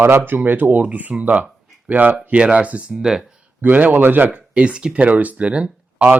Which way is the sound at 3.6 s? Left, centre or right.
Right.